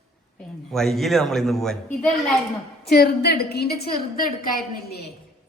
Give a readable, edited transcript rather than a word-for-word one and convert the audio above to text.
പിന്നെ വൈകിയില്ലേ നമ്മൾ ഇന്ന് പോവാൻ? ഇതല്ലായിരുന്നു ചെറുതെടുക്ക, ഇതിന്റെ ചെറുതെടുക്കായിരുന്നില്ലേ?